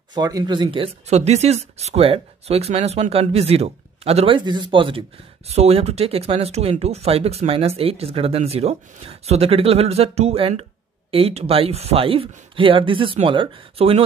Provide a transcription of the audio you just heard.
For increasing case. So this is square, so x minus 1 can't be 0. Otherwise this is positive. So we have to take x minus 2 into 5x minus 8 is greater than 0. So the critical values are 2 and 8 by 5. Here this is smaller, so we know